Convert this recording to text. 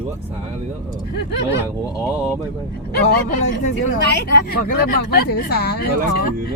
อว่าสาอะไรเนาะเออหลังๆผมว่าอ๋ออ๋อไม่ไม่ครับ อ๋ออะไรจะ ถือไหม บอกก็เลยบอกมันถือสา ตอนแรกถือ